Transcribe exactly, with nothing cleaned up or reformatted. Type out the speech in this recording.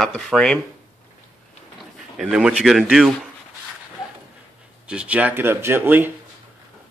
Out the frame, and then what you're gonna do, just jack it up gently.